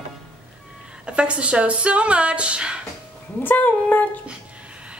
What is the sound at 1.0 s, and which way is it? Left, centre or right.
A woman's voice, right.